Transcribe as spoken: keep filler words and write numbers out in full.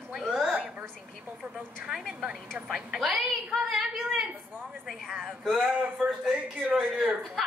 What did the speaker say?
Ugh. Reimbursing people for both time and money to fight. Why didn't you call the ambulance? As long as they have. Cause I have a first aid kit right here.